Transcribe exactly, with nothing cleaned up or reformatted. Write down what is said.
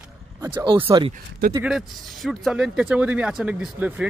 अच्छा, ओ सॉरी. तर तिकडे शूट चालू आहे आणि त्याच्यामध्ये मी अचानक दिसलोय फ्रेंड.